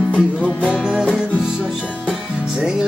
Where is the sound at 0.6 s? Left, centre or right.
Centre.